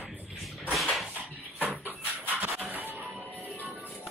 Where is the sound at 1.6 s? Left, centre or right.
Right.